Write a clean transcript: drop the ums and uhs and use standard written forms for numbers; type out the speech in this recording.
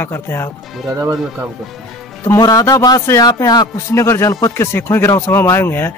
क्या करते हैं आप? मुरादाबाद में काम करते हैं। तो मुरादाबाद से आप यहाँ कुशीनगर जनपद के सेखुई ग्राम सभा में आए हुए हैं।